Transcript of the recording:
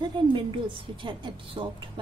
And minerals which are absorbed.